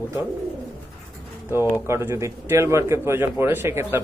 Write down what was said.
কবুতর। তো কারো যদি টেল মার্কের প্রয়োজন পড়ে সেক্ষেত্রে।